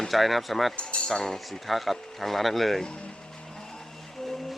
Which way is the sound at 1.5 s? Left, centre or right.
Centre.